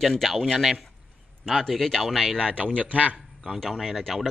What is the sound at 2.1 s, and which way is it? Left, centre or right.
Speech, centre.